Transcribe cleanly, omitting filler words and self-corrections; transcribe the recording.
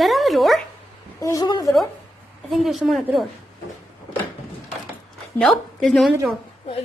That on the door? Is there someone at the door? I think there's someone at the door. Nope, there's no one at the door.